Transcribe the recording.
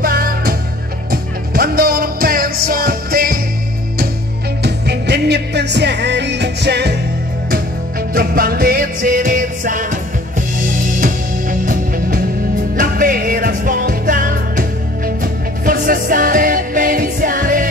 Quando non penso a te e nei miei pensieri c'è troppa leggerezza. La vera svolta forse sarebbe iniziare.